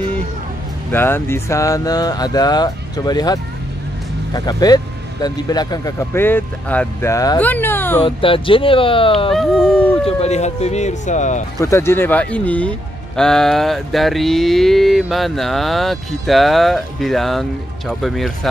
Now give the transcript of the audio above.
Dan di sana ada, coba lihat, Kakapet. Dan di belakang Kakapet ada gunung. Kota Geneva. Coba lihat pemirsa. Kota Geneva ini dari mana kita bilang ciao pemirsa.